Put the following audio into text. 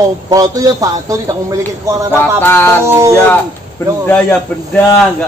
Batu ya batu, tidak memiliki kekuatan Kekuatan, apapun. Iya. Benda ya benda, nggak.